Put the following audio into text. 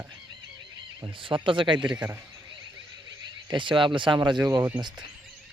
पण स्वतःचं काहीतरी करा. त्याशिवाय आपलं साम्राज्य उभं होत नसतं.